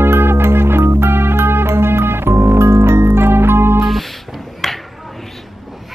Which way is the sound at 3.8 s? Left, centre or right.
Centre.